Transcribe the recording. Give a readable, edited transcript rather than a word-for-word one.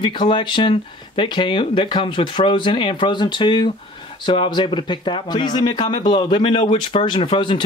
Collection that comes with Frozen and Frozen 2. So I was able to pick that one up. Please leave me a comment below. Let me know which version of Frozen 2.